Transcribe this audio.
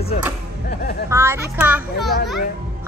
Harika. Helal be.